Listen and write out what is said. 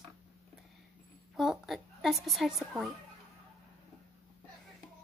Well, that's besides the point.